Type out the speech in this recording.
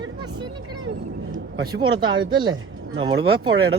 പക്ഷെ പുറത്താഴത്തല്ലേ, നമ്മളിപ്പോ പുഴയുടെ.